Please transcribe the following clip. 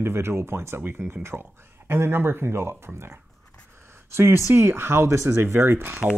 Individual points that we can control. And the number can go up from there. So you see how this is a very powerful